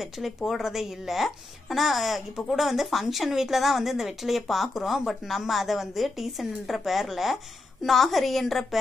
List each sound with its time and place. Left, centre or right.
0.5 s a woman's voice: centre